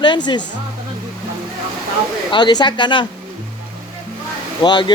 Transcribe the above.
Appliances. Ah, gisaka na. Wa.